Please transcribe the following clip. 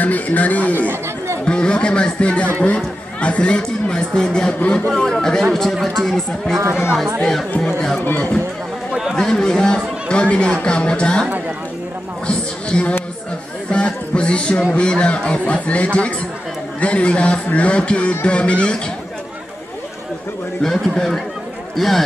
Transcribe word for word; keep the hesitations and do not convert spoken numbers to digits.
Nani Buroke must stay in their group, athletic must stay in their group, and then whichever team is applicable must stay upon their group. Then we have Dominic Kamota. He was a third position winner of athletics. Then we have Loki Dominic. Loki Dominic. Yeah.